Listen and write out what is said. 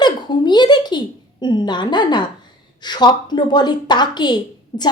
ঘুমিয়ে দেখি? না না না, স্বপ্ন বলে তাকে।